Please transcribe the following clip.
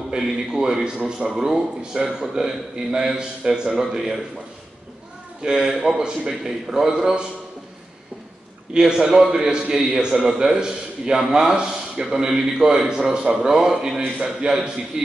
Ελληνικού Ερυθρού Σταυρού εισέρχονται οι νέες εθελόντριές μας. Και όπως είπε και η Πρόεδρος, οι εθελόντριες και οι εθελοντές για μας, για τον Ελληνικό Ερυθρό Σταυρό, είναι η καρδιά, η ψυχή.